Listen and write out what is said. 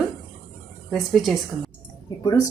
Recipe చేసుకుందాం. ఇప్పుడు.